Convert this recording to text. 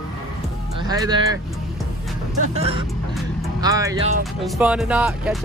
Hey there. All right, y'all. It was fun tonight. Catch